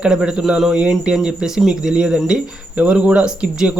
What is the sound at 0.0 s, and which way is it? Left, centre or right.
Speech, centre.